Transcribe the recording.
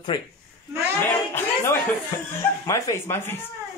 Three. Merry Christmas! No, wait. My face, my face.